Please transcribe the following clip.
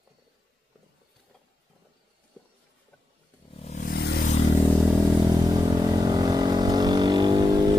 (no speech)